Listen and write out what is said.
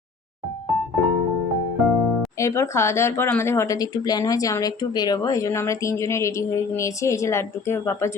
এরপর খাওয়া দাওয়ার পর আমাদের হঠাৎ একটু প্ল্যান হয় যে আমরা একটু বেরোবো, এই জন্য আমরা তিনজনে রেডি হয়ে নিয়েছি। এই যে লাড্ডুকে ওর পাপা।